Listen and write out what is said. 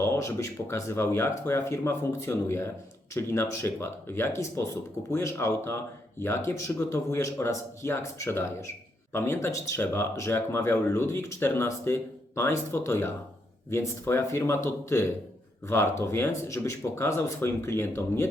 Żebyś pokazywał, jak Twoja firma funkcjonuje, czyli na przykład w jaki sposób kupujesz auta, jak je przygotowujesz oraz jak sprzedajesz. Pamiętać trzeba, że jak mawiał Ludwik XIV, państwo to ja, więc Twoja firma to Ty. Warto więc, żebyś pokazał swoim klientom nie